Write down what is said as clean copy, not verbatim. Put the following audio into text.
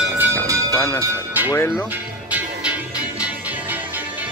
Las campanas al vuelo.